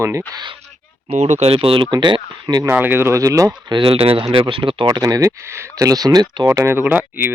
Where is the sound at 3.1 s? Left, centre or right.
Right.